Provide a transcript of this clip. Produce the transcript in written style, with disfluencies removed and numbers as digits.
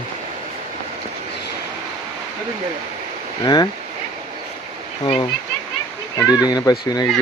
ഓ, അടിയിലിങ്ങനെ പശുവിനെ.